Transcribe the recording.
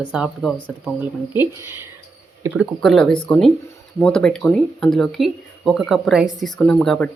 సాఫ్ట్గా వస్తుంది పొంగల్ మనకి. ఇప్పుడు కుక్కర్లో వేసుకొని మూత పెట్టుకొని అందులోకి ఒక కప్పు రైస్ తీసుకున్నాం కాబట్టి.